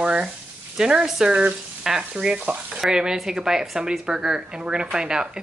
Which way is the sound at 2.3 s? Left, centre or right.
Right.